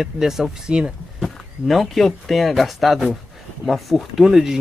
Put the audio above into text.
Dessa oficina. Não que eu tenha gastado uma fortuna de